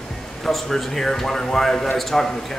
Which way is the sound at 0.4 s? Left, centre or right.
Centre.